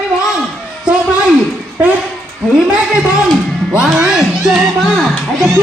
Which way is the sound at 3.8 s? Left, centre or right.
Centre.